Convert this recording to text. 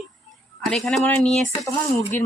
আর এখানে মনে হয় নিয়ে এসছে তোমার মুরগির।